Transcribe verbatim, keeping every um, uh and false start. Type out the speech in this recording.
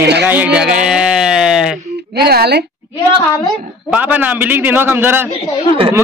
लगा एक जगह। मेरे वाले पापा नाम भी लिख देना हम जरा।